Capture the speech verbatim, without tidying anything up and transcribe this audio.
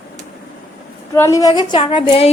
Trolley ব্যাগের চাকা দেয়।